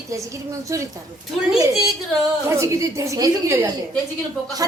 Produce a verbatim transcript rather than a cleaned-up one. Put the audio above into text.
돼지기름은 저리 따로. 둘리지 그럼. 돼지기름 돼지기 이름이어야 돼. 돼지기름 볶아.